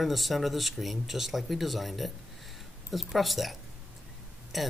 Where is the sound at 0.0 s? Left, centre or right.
Centre.